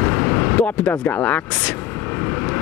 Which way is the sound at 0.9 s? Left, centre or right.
Left.